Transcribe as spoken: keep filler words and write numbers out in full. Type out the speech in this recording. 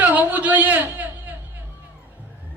હોવું જોઈએ.